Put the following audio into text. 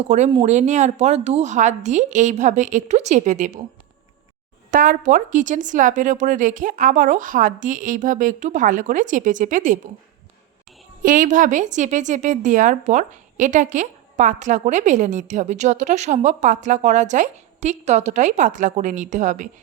করে মুড়ে নেওয়ার পর দু হাত দিয়ে এইভাবে একটু চেপে দেব। তারপর কিচেন স্ল্যাবের ওপরে রেখে আবারও হাত দিয়ে এইভাবে একটু ভালো করে চেপে চেপে দেব। এইভাবে চেপে চেপে দেওয়ার পর এটাকে পাতলা করে বেলে নিতে হবে। যতটা সম্ভব পাতলা করা যায় ঠিক ততটাই পাতলা করে নিতে হবে।